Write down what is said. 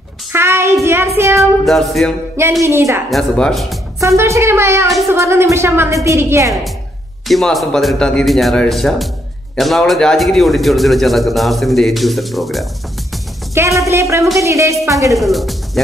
Hi GRCM. ഞാൻ വിനീത. ഞാൻ സുഭാഷ്. സന്തോഷകരമായ ഒരു സുവർണ നിമിഷം വന്നെത്തിയിരിക്കുകയാണ്. ഈ മാസം 18-ാം തീയതി ഞായറാഴ്ച എറണാകുളം രാജഗിരി ഓഡിറ്റോറിയത്തിൽ വെച്ച് നടക്കുന്ന RCMന്റെ A to Z programme. കേരളത്തിലെ പ്രമുഖ ലീഡേഴ്സ് പങ്കെടുക്കുന്നു.